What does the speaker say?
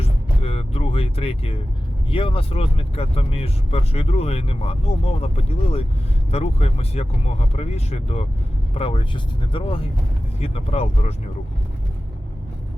Другою і третьою є у нас розмітка, то між першою і другою нема. Ну, умовно поділили та рухаємося якомога правіше до правої частини дороги згідно правил дорожнього руху.